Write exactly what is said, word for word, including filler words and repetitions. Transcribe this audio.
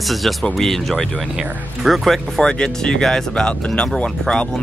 This is just what we enjoy doing here. Real quick, before I get to you guys about the number one problem